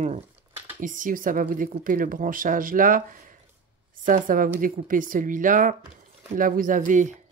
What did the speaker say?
Ici où ça va vous découper le branchage là. Ça, ça va vous découper celui-là. Là, vous avez...